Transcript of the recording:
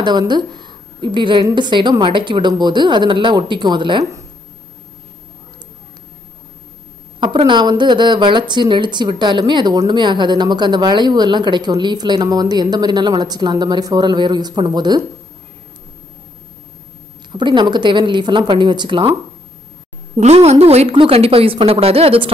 அதை வந்து இப்படி ரெண்டு சைடும் மடக்கி விடும்போது அது நல்லா ஒட்டிக்கும் அதில். அப்புறம் நான் வந்து அதை வளைச்சி நெளிச்சு விட்டாலுமே அது ஒன்றுமே ஆகாது. நமக்கு அந்த வளைவு எல்லாம் கிடைக்கும். லீஃபில் நம்ம வந்து எந்த மாதிரினாலும் வளைச்சிக்கலாம். அந்த மாதிரி floral wire use பண்ணும்போது அப்படி நமக்கு தேவையான லீஃபெல்லாம் பண்ணி வச்சுக்கலாம். க்ளூ வந்து ஒயிட் க்ளூ கண்டிப்பாக யூஸ் பண்ணக்கூடாது. அது.